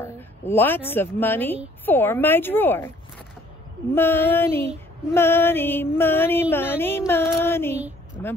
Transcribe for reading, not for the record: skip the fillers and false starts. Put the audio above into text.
Lots of money for my drawer. Money, money, money, money, money.